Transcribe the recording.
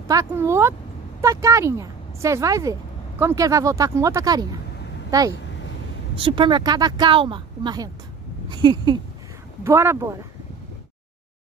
Tá com outra carinha. Vocês vão ver como que ele vai voltar com outra carinha. Tá aí. Supermercado acalma o marrento. Bora, bora.